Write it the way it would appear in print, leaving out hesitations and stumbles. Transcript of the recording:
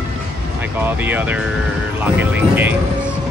Like all the other Locket Link games.